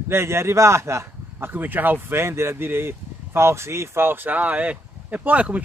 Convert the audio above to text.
Lei gli è arrivata, ha cominciato a offendere, a dire fa così, fa così, E poi ha cominciato.